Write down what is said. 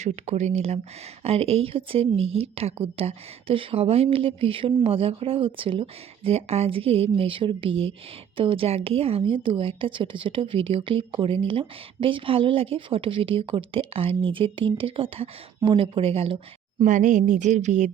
Shoot করে নিলাম। আর এই হচ্ছে মিহির ঠাকুরদা। তো সবাই মিলে ভীষণ মজা করা হচ্ছিলো যে আজকে মেশোর বিয়ে। তো যাগিয়ে আমিও দু একটা ছোটো ছোটো ভিডিও ক্লিপ করে নিলাম। বেশ ভালো লাগে ফটো ভিডিও করতে। আর নিজের দিনটির কথা মনে পড়ে গেল, মানে নিজের বিয়ের।